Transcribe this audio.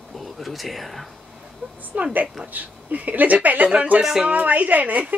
બહુ અઘરું છે યાર. It's not that much. એટલે જે પહેલા ત્રણ ચાર આવી જાય ને.